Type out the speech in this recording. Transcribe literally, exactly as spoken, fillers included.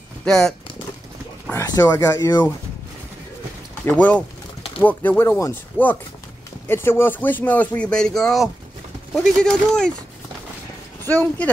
That. So I got you your little, look, the little ones. Look, it's the little Squishmallows for you, baby girl. Look at your little toys. Zoom, get